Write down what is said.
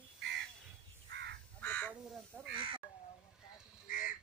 ಅಂದ್ರೆ ಬಡವ್ರು ಅಂತಾರೆ ಊಟ.